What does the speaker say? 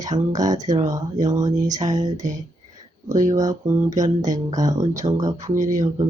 장가들어 영원히 살되 의와 공변됨과 은총과 긍휼의 여김을.